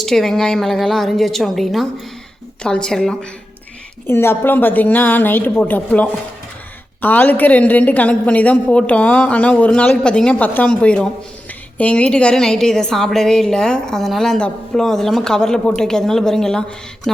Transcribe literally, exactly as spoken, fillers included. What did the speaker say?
First வெங்காயம் மிளகாலாம் அரிஞ்சு வச்சோம் அப்படின்னா தாளிச்சிடலாம். இந்த அப்பளம் பார்த்திங்கன்னா நைட்டு போட்ட அப்பளம். ஆளுக்கு ரெண்டு ரெண்டு கணக்கு பண்ணி தான் போட்டோம். ஆனால் ஒரு நாளைக்கு பார்த்திங்கன்னா பத்தாமல் போயிடும். எங்கள் வீட்டுக்காரர் நைட்டு இதை சாப்பிடவே இல்லை. அதனால் அந்த அப்பளம் அது இல்லாமல் கவரில் போட்டு வைக்கிறதுனால பாருங்க எல்லாம்.